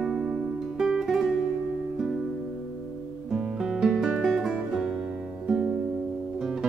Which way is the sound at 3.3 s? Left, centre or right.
Centre.